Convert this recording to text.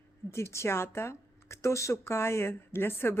Дівчата, хто шукає для себе